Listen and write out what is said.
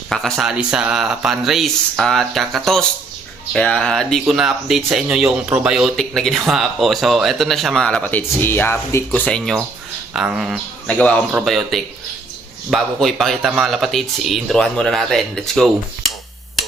Kakasali sa fundraise at kakatost. Kaya di ko na update sa inyo yung probiotic na ginawa ko. So eto na siya, mga kalapatids. I-update ko sa inyo ang nagawa kong probiotic. Bago ko ipakita, mga kalapatids, i-introhan muna natin. Let's go!